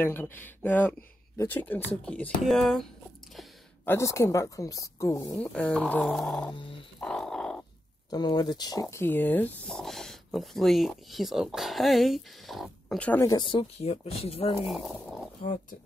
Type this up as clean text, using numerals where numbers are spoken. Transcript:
Now, the chicken Silky is here. I just came back from school and don't know where the chickie is. Hopefully he's okay. I'm trying to get Silky up, but she's very hard to.